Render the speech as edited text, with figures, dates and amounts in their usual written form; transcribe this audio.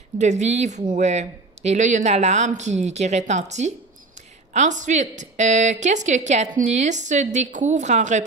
De vivre ou... Et là, il y a une alarme qui retentit. Ensuite, qu'est-ce que Katniss découvre en